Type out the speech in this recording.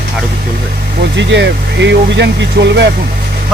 আরও কি চলবে? বলছি যে এই অভিযান কি চলবে এখন?